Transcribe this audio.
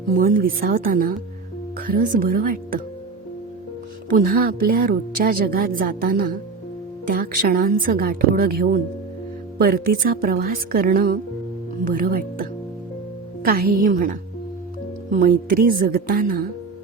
मन विसावताना खरंच बरं वाटतं. पुन्हा आपल्या रोजच्या जगात जाताना त्या क्षणांचं गाठोडं घेऊन परतीचा प्रवास करणं बरं वाटतं. काहीही म्हणा, मैत्री जगताना.